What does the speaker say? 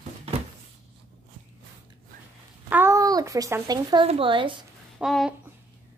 I'll look for something for the boys. Well,